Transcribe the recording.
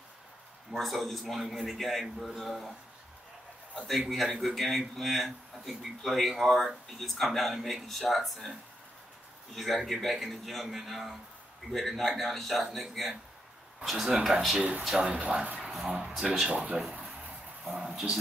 More so just want to win the game, but I think we had a good game plan. I think we played hard. It just come down to making shots, and we just got to get back in the gym and be ready to knock down the shots next game. 就是很感谢教练团，然后这个球队，就是。